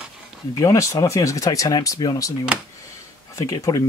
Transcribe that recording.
And to be honest, I don't think it's going to take 10 amps, to be honest, anyway. I think it probably